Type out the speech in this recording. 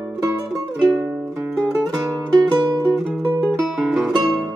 (no speech)